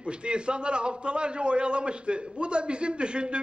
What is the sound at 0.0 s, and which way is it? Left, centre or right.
A man's voice, right.